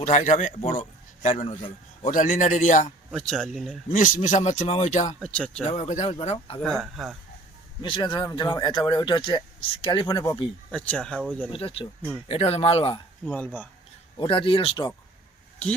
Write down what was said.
Height হবে, বড় hair band মতো হবে। ওটা লিনারেরিয়া। আচ্ছা, লিনার। মিস মিসামাথিমাম ওইটা। আচ্ছা আচ্ছা। যাও, ওকে যাও, বাড়াও আগে বাড়াও। হ্যাঁ হ্যাঁ। মিস এটা পরে ওইটা হচ্ছে ক্যালিফোর্নিয়া পপি। আচ্ছা, হ্যাঁ, ওই জানি। বুঝতে পারছো? হুম। এটা হচ্ছে মালবা। মালবা। ওটা হচ্ছে ইয়েলো স্টক। কি?